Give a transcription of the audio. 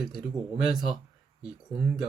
데리고 오면서 이 공격.